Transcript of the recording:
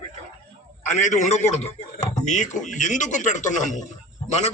అనేది ఉండకూడదు. మీకు ఎందుకు పెడుతున్నాము మన.